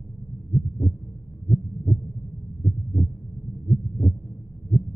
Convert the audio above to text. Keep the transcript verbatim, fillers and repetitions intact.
(no speech)